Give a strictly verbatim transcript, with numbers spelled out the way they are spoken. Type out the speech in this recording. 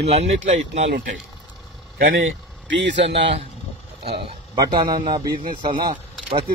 అన్నిట్లో ఇత్తనాలు ఉంటాయి. కానీ పీస్ అన్నా, బఠానన్నా, బిజినెస్ అన్నా ప్రతి.